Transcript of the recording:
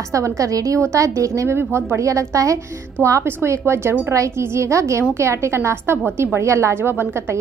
नाश्ता बनकर रेडी होता है, देखने में भी बहुत बढ़िया लगता है। तो आप इसको एक बार ज़रूर ट्राई कीजिएगा। गेहूं के आटे का नाश्ता बहुत ही बढ़िया लाजवाब बनकर तैयार।